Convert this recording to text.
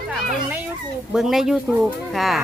เบิ่งใน YouTube เบิ่งใน YouTube ค่ะ